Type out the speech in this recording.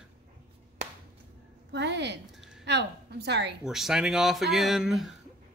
What? Oh, I'm sorry. We're signing off again.